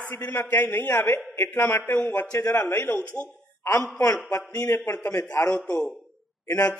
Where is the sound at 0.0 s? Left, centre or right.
Left.